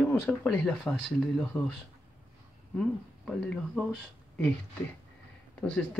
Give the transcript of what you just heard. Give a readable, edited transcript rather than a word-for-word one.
Vamos a ver cuál es la fácil de los dos. ¿Cuál de los dos? Este. Entonces.